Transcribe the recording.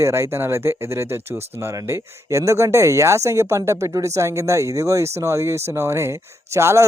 రైతన్నలు అయితే ఎదురైతే చూస్తున్నారండి. ఎందుకంటే యాసంగి పంట పెట్టుబడి సాయం కింద ఇదిగో ఇస్తున్నాం అదిగో ఇస్తున్నాం అని చాలా.